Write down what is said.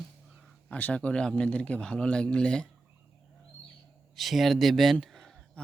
আশা করি আপনাদেরকে ভালো লাগলে শেয়ার দেবেন।